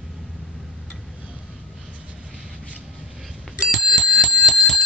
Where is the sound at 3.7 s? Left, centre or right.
Centre.